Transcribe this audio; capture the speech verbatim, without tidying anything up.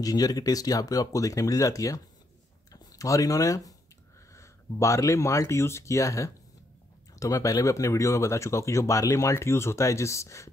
Ginger की test यहाँ पे आपको देखने मिल जाती है। और इन्होंने barley malt use किया है। तो मैं पहले भी अपने वीडियो में बता चुका हूँ कि जो barley malt use होता है जिस।